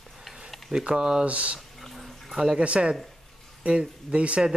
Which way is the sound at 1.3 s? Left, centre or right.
Right.